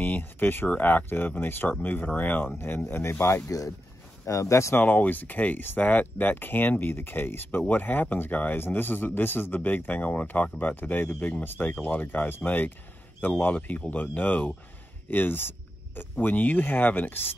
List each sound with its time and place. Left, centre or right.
0.0 s a man's voice: left
3.4 s speech: left
4.3 s speech: left
4.8 s a man's voice: left